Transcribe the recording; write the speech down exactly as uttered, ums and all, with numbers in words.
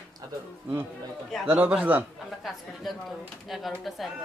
হুম, যান ওই পাশে যান। আমরা কাজ করি তো এগারোটা চার।